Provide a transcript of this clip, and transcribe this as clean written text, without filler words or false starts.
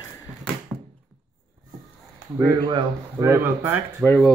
Very well packed. Very well.